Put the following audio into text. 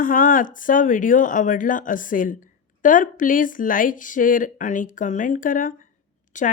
हा आजचा व्हिडिओ आवडला असेल तर please like, share आणि कमेंट करा.